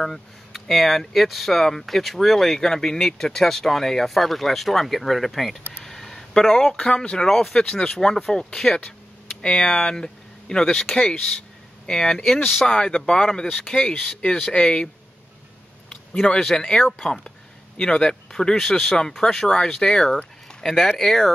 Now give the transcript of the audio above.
And it's really going to be neat to test on a fiberglass door I'm getting ready to paint. But it all comes and it all fits in this wonderful kit and, you know, this case. And inside the bottom of this case is a, you know, is an air pump, you know, that produces some pressurized air, and that air